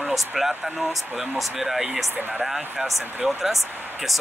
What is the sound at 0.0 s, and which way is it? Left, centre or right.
Speech, centre.